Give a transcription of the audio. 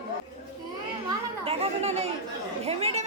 দেখাশোনা নেই, ঘেমে।